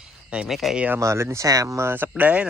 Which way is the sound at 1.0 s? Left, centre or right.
Right.